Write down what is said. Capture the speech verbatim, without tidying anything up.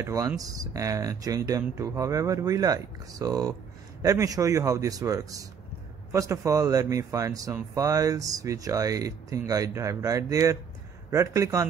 At once and change them to however we like. So let me show you how this works. First of all, let me find some files which I think I have right there. Right click on